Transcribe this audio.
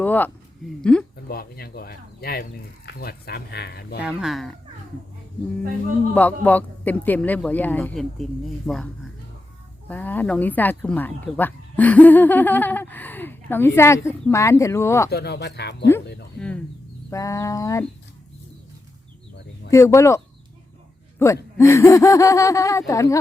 ลูก มันบอกอีหยังก่อนย่ายมันหนึ่งงวด35บอก 35 บอกเต็มเต็มๆเลยบ่ยาย บอกเต็มเต็มๆเลย บอก 35 ป้าน้องนิซ่าคือหมานถูกปะ น้องนิซ่าคือหมานเถอะลูก ตัวน้องมาถามบอกเลยเนาะ อืม ป้าด บ่ได้งวด ถือบ่ลูกเพิ่น ตอนเขา